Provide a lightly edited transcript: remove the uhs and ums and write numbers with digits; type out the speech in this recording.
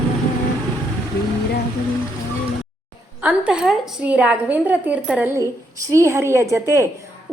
ಅಂತಹ ಶ್ರೀ ರಾಘವೇಂದ್ರ ತೀರ್ಥರಲ್ಲಿ ಶ್ರೀಹರಿಯ ಜೊತೆ.